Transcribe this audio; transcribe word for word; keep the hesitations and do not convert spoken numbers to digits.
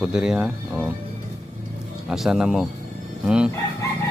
Ko diri ha. Oh. Asa na mo? Hmm?